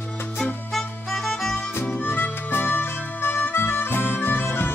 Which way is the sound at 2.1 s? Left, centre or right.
Left.